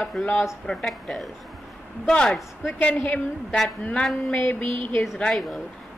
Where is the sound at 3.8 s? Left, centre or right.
Centre.